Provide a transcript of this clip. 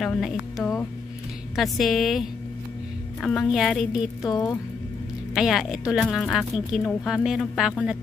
Araw na ito. Kasi ang mangyari dito, kaya ito lang ang aking kinuha. Meron pa ako na.